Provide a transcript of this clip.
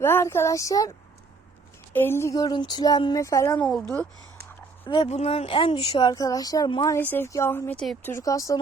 Ve arkadaşlar 50 görüntülenme falan oldu. Ve bunların en düşüğü arkadaşlar maalesef ki Ahmet Eyüp Türk Aslan.